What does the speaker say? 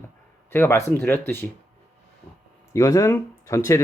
제가 말씀드렸듯이 이것은 전체를.